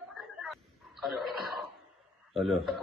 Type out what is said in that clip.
Алло.